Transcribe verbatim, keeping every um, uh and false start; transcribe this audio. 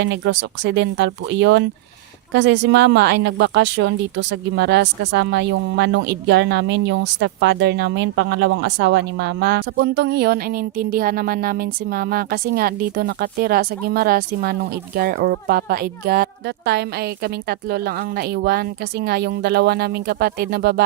Negros Occidental po iyon. Kasi si Mama ay nagbakasyon dito sa Guimaras kasama yung Manong Edgar namin, yung stepfather namin, pangalawang asawa ni Mama. Sa puntong iyon ay inintindihan naman namin si Mama kasi nga dito nakatira sa Guimaras si Manong Edgar or Papa Edgar. That time ay kaming tatlo lang ang naiwan kasi nga yung dalawa naming kapatid na babae.